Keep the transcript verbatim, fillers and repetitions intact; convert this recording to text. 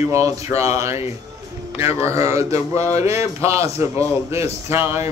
Won't try. Never heard the word impossible this time.